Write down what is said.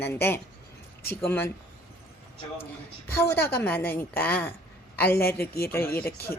지금은 파우더가 많으니까 알레르기를 일으키고.